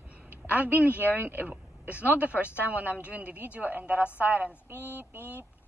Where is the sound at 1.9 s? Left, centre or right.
Left.